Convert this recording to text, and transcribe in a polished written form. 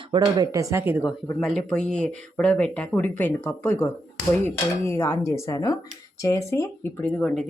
ఉడకబెట్టేసాక ఇదిగో ఇప్పుడు మళ్ళీ పొయ్యి ఉడకబెట్టాక ఉడికిపోయింది పప్పు. ఇగో పొయ్యి ఆన్ చేశాను. చేసి ఇప్పుడు ఇదిగోండి.